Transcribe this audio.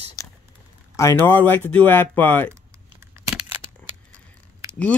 I know I like to do that, but you